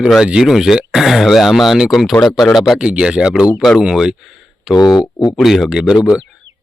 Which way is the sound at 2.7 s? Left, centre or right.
Centre.